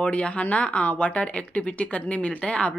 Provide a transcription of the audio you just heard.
और यहाँ ना वाटर एक्टिविटी करने मिलता है। आप।